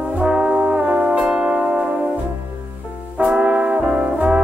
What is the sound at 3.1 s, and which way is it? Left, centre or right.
Brass instrument, right.